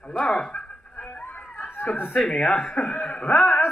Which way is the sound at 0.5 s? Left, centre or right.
Left.